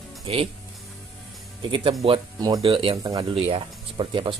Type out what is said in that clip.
Oke, kita buat mode yang tengah dulu ya. Seperti apa.